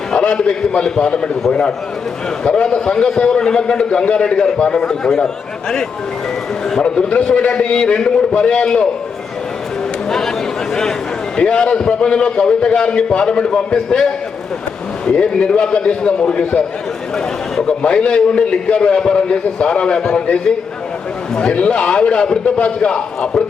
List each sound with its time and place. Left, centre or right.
0.1 s a man's voice: centre
2.4 s a man's voice: centre
10.1 s a sound: centre
11.3 s a man's voice: centre
13.7 s a man's voice: centre